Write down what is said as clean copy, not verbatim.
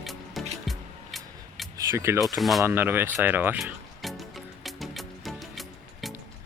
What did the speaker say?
Şu şekilde oturma alanları vesaire var.